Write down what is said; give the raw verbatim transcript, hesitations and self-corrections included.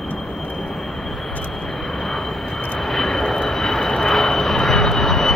(no speech)